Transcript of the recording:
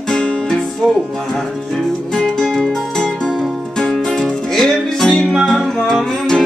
Before I do, if you see my mama.